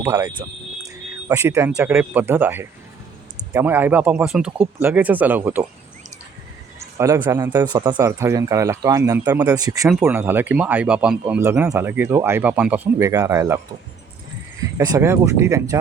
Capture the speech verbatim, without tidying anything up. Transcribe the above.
उभारायचं अशी त्यांच्याकडे पद्धत आहे. त्यामुळे आईबापांपासून तो खूप लगेचच अलग होतो. अलग झाल्यानंतर स्वतःचं अर्थार्जन करायला लागतो आणि नंतर मग त्याचं शिक्षण पूर्ण झालं की मग आईबापां लग्न झालं की तो आईबापांपासून वेगळा राहायला लागतो. या सगळ्या गोष्टी त्यांच्या.